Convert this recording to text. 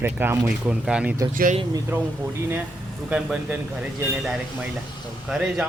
આપણે કામ હોય કોણ કા નહીં. તો છે મિત્રો, હું હોડીને દુકાન બંધ કરીને ઘરે જઈને ડાયરેક્ટ મહિલા તો ઘરે જાઉં.